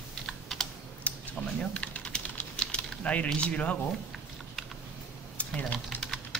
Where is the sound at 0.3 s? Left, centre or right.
Centre.